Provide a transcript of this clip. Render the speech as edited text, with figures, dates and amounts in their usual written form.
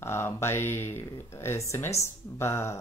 Bai SMS ବା।